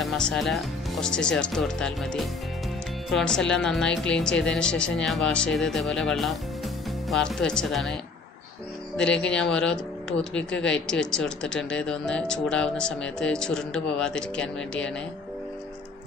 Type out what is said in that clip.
മസാല കുറച്ച് ചേർത്ത് കൊടുത്താൽ മതി. പ്രോൺസ് എല്ലാം നന്നായി ക്ലീൻ ചെയ്തതിന് ശേഷം ഞാൻ വാഷ് ചെയ്ത് ഇതേപോലെ വെള്ളം വാർത്ത് വെച്ചതാണ്. ഇതിലേക്ക് ഞാൻ ഓരോ ടൂത്ത് പിക്ക് കയറ്റി വെച്ച് കൊടുത്തിട്ടുണ്ട്. ഇതൊന്ന് ചൂടാവുന്ന സമയത്ത് ചുരുണ്ടു പോവാതിരിക്കാൻ വേണ്ടിയാണ്.